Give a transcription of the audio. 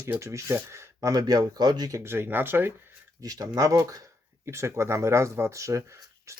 I oczywiście mamy biały kodzik, jakże inaczej, gdzieś tam na bok i przekładamy raz, dwa, trzy,